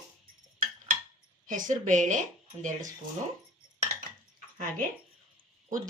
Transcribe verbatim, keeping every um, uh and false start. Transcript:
ಹೆಸರು ಬೇಳೆ ಒಂದೆರಡು ಸ್ಪೂನು, ಹಾಗೆ.